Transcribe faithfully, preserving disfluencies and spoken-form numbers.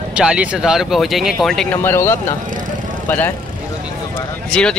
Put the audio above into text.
चालीस हज़ार रुपये हो जाएंगे। कॉन्टेक्ट नंबर होगा अपना, पता है? जीरो।